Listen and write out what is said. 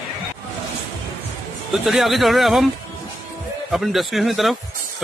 तो चलिए आगे चल रहे हैं अब हम अपनी डेस्टिनेशन की तरफ।